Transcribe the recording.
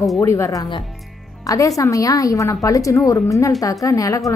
ஓடி வர்றாங்க. அதே சமயம் இவனை பளிச்சுன்னு ஒரு மின்னல் தாக்க நில.